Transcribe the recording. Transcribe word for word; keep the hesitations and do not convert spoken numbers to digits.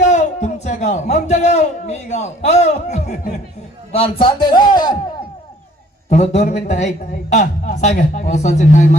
गाव. तुमचं गाव. आमच्या गाव. मी गाव. हो. बर, चालतंय सरकार. थोडं दोन मिनिटं ऐक. हा, सांगा. पावसाचे टाइम.